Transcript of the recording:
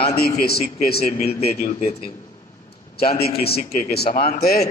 चांदी के सिक्के से मिलते जुलते थे, चांदी के सिक्के के समान थे।